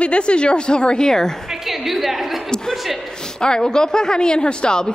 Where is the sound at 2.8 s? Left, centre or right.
Centre.